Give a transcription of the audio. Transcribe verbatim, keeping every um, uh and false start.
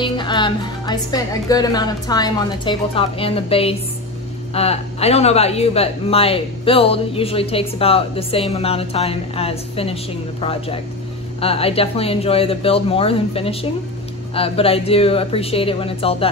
Um, I spent a good amount of time on the tabletop and the base. Uh, I don't know about you, but my build usually takes about the same amount of time as finishing the project. Uh, I definitely enjoy the build more than finishing, uh, but I do appreciate it when it's all done.